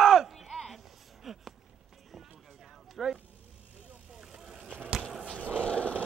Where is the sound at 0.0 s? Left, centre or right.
Centre.